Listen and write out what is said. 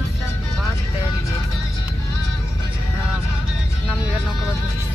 В отель едем. Нам, наверное, около 2 часов.